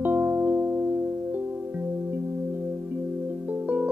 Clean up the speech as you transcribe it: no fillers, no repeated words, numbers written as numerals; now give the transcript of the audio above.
(no speech)